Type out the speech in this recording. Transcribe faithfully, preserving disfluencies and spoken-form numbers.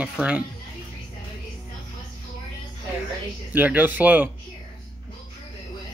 My friend. Okay, ready? Yeah, go slow.